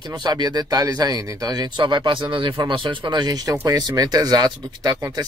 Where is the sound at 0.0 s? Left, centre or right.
Right.